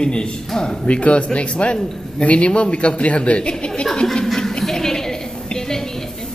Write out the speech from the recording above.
Finish. Because next month minimum become 300. Okay, let me explain.